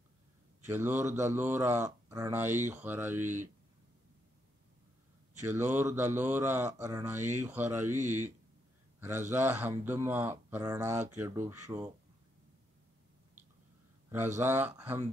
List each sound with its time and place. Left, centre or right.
0.7 s speech: centre
3.2 s speech: right
5.4 s speech: centre
8.0 s speech: right
9.4 s speech: centre
14.1 s speech: centre